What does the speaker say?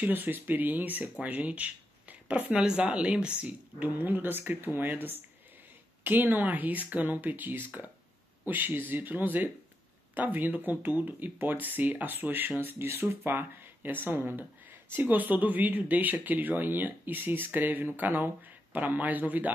Sua experiência com a gente. Para finalizar, lembre-se do mundo das criptomoedas. Quem não arrisca, não petisca. O XYZ está vindo com tudo e pode ser a sua chance de surfar essa onda. Se gostou do vídeo, deixa aquele joinha e se inscreve no canal para mais novidades.